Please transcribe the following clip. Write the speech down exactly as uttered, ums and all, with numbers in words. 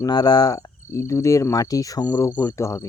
আপনারা ইঁদুরের মাটি সংগ্রহ করতে হবে।